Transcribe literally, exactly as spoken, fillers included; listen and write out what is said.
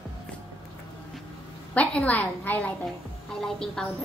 Wet n Wild highlighter. Highlighting powder.